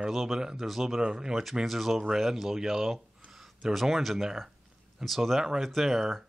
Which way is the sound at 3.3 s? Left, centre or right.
Centre.